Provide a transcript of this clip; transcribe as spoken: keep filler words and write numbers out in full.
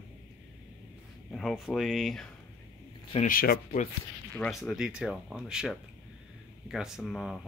And hopefully finish up with the rest of the detail on the ship. We got some uh,